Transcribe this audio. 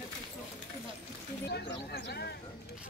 గ్రామ.